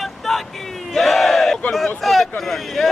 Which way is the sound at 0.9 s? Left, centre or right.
Centre.